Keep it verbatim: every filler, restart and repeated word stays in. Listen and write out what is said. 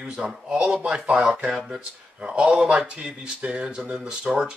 Used on all of my file cabinets, uh, all of my T V stands, and then the storage.